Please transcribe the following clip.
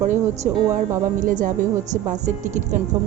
পরে হচ্ছে ও আর বাবা মিলে যাবে হচ্ছে বাসের টিকিট কনফার্ম।